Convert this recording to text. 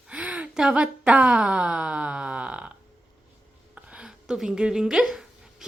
잡았다. 또 빙글빙글?